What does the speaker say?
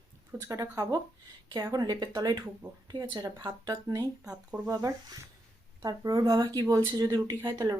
ফুচকাটা খাবো, খেয়ে এখন লেপের তলায় ঢুকবো, ঠিক আছে? আর ভাত টাত নেই, ভাত করবো আবার। তারপর ওর বাবা কি বলছে, যদি রুটি খায় তাহলে।